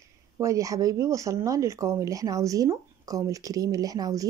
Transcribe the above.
وادي يا حبايبي وصلنا للقوام اللي إحنا عاوزينه، قوام الكريم اللي إحنا عاوزينه.